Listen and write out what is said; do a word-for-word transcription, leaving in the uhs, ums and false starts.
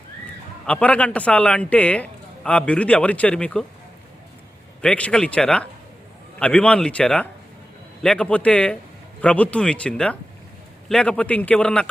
అపర ఘంటసాల అంటే ఆ బిరుదు ఎవరిచ్చారు మీకు? ప్రేక్షకులు ఇచ్చారా? అభిమానులు ఇచ్చారా? లేకపోతే ప్రభుత్వం ఇచ్చిందా? లేకపోతే ఇంకెవరన్నా?